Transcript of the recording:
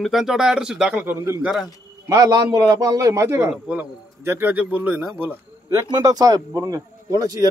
मी त्यांच्यावर ॲड्रेस दाखल करून दिली. करा. माझ्या लहान मुलाला पण आणलंय, माहिती आहे का? बोला बोला, जटी बोललोय ना, बोला. एक मिनिटात साहेब, बोलून घ्या. कोणाची?